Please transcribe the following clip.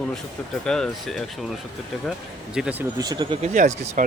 69 টাকা, 169 টাকা, যেটা ছিল 200 টাকা কেজি, আজকে ছাড়।